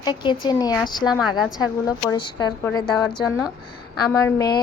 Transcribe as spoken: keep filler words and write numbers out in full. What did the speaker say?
একটা কেচে নিয়ে আসলাম আগাছাগুলো পরিষ্কার করে দেওয়ার জন্য। আমার মেয়ে।